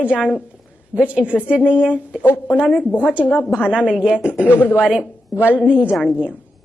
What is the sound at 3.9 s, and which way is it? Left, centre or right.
Speech, centre.